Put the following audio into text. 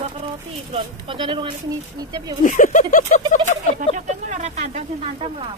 Roti, Bron. Koncone rung enek sing nyicip ya. Eh, bathok kan ora tandang sing tandang lah.